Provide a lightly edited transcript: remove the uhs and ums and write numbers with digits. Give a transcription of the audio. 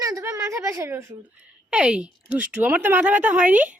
না, তোমার মাথা ব্যথার ওষুধ। এই দুষ্টু, আমার তো মাথা ব্যথা হয়নি।